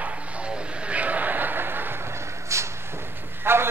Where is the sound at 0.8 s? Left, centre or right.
Right.